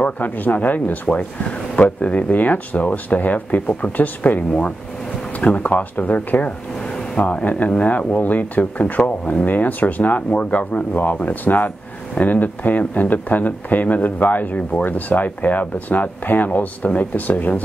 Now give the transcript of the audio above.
Our country's not heading this way, but the answer, though, is to have people participating more in the cost of their care. And that will lead to control. And the answer is not more government involvement. It's not an independent payment advisory board, this IPAB. It's not panels to make decisions.